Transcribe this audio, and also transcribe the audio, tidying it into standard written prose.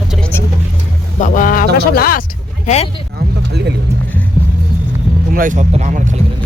চলে এসেছি। বাবা, আমরা সব লাস্ট। হ্যাঁ, আমি তো খালি খালি, তোমরাই সব, তাহলে আমার খালি করে।